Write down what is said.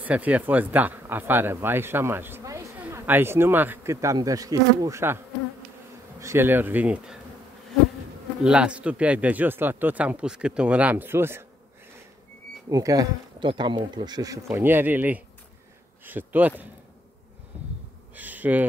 Să fie fost, da, afară, vai și amarși. Aici numai cât am deschis ușa și ele au venit. La stupia de jos, la toți am pus câte un ram sus. Încă tot am umplut și șifonierele și tot. Și